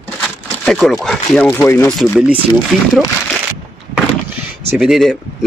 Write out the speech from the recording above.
Eccolo qua, tiriamo fuori il nostro bellissimo filtro. Se vedete,